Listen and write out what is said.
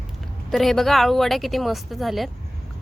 तर हे बघा, आळूवड्या किती मस्त झाल्यात.